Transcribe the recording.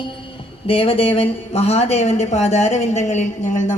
ദേവദേവൻ മഹാദേവന്റെ പാദാരവിന്ദങ്ങളിൽ ഞങ്ങൾ.